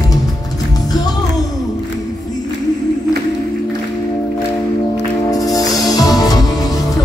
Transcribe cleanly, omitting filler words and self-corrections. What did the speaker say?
So wie.